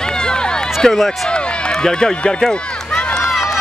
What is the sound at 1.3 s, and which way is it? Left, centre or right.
Run, centre.